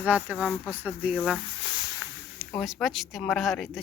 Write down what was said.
Показати вам посадила. Ось, бачите, маргариточка.